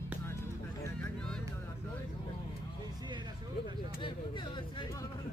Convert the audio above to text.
Ah, ¿te gusta tirar caño, eh? No la sabés. Sí, la segunda.